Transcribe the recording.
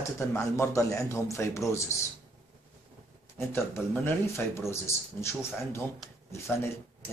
مع المرضى اللي عندهم fibrosis، interpulmonary fibrosis، بنشوف عندهم ال funnel.